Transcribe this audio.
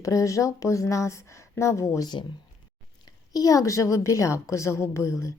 Проїжджав повз нас на возі. Як же ви білявку загубили?